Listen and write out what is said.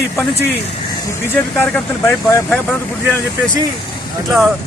ఇప్పటి నుంచి ఈ బీజేపీ కార్యకర్తలు భయభ్రాంతులకు గురి చేయాలని చెప్పేసి ఇట్లా.